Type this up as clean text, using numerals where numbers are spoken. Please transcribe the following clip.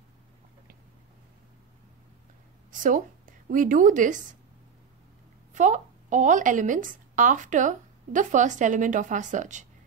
So we do this for all elements after the first element of our search.